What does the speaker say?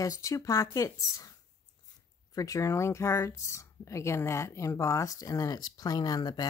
It has two pockets for journaling cards. Again, that embossed, and then it's plain on the back.